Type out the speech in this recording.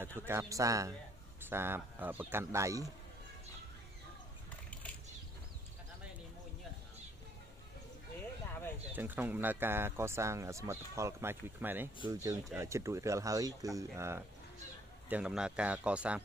ធ្វើការផ្សារប្រកាន់ដៃចឹងក្នុងដំណើរការកសាងសមិទ្ធផលខ្មែរជួយខ្មែរនេះគឺយើងជិតរួចរាល់ហើយគឺទាំងដំណើរការកសាង។